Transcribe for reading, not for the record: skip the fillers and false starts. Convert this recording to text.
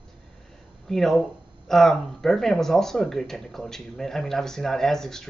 You know, Birdman was also a good technical achievement. I mean, obviously not as extreme.